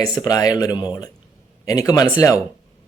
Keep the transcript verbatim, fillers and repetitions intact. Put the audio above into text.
വയസ്സ് പ്രായമുള്ളൊരു മോള്. എനിക്ക് മനസ്സിലാവും.